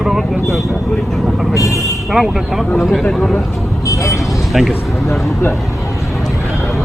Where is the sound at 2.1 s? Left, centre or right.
Centre.